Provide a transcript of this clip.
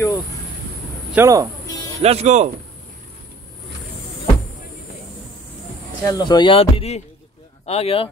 चलो, let's go. चलो। तो यहाँ दीदी आ गया।